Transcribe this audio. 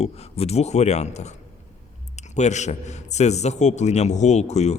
В двох варіантах. Перше — це з захопленням голкою.